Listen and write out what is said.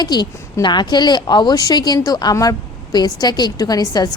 কি না খেলে অবশ্যই কিন্তু আমার পেজটাকে একটুখানি।